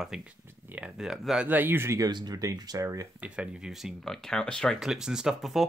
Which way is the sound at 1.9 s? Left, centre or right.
Right.